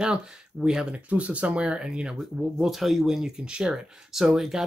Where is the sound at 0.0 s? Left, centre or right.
Centre.